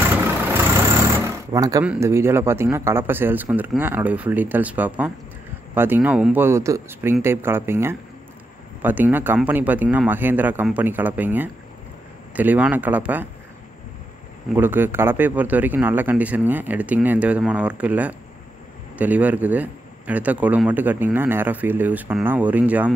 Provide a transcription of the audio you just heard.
வணக்கம். இந்த வீடியோவில் பார்த்தீங்கன்னா கலப்பை சேல்ஸ்க்கு வந்துருக்குங்க. அதனுடைய ஃபுல் டீட்டெயில்ஸ் பார்ப்போம். பார்த்தீங்கன்னா 9 கொத்து ஸ்ப்ரிங் டைப் கலப்பைங்க. பார்த்தீங்கன்னா கம்பெனி பார்த்தீங்கன்னா மகேந்திரா கம்பெனி கலப்பைங்க. தெளிவான கலப்பை. உங்களுக்கு கலப்பையை பொறுத்த வரைக்கும் நல்ல கண்டிஷனுங்க. எடுத்திங்கன்னா எந்த விதமான ஒர்க்கும் இல்லை, தெளிவாக இருக்குது. எடுத்தால் கொழு மட்டும் கட்டிங்கன்னா நேராக ஃபீல்டில் யூஸ் பண்ணலாம். ஒரு இன்ச் ஆம்.